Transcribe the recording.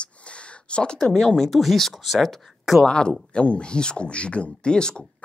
Só que também aumenta o risco, certo? Claro, é um risco gigantesco.